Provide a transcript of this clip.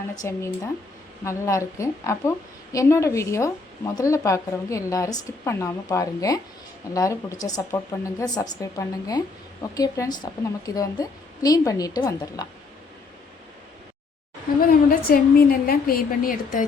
செம்மீன் தான், நல்லா இருக்குது. அப்போது என்னோடய வீடியோ முதல்ல பார்க்குறவங்க எல்லோரும் ஸ்கிப் பண்ணாமல் பாருங்கள். எல்லோரும் பிடிச்ச சப்போர்ட் பண்ணுங்கள், சப்ஸ்கிரைப் பண்ணுங்கள். ஓகே ஃப்ரெண்ட்ஸ், அப்போ நமக்கு இதை வந்து க்ளீன் பண்ணிவிட்டு வந்துடலாம். நம்ம நம்மளோட செம்மீன் எல்லாம் க்ளீன் பண்ணி எடுத்தாச்சு.